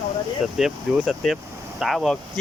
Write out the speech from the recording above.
สเต็ป ดูสเต็ป ตาบอก